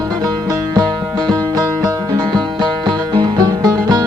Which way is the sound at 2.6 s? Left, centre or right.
Right.